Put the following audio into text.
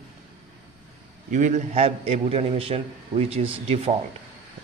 You will have a boot animation which is default.